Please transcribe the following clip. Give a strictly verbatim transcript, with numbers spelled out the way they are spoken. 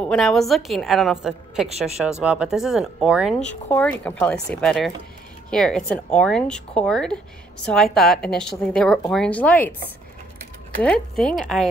When I was looking, I don't know if the picture shows well, but this is an orange cord. You can probably see better here. It's an orange cord. So I thought initially they were orange lights. Good thing I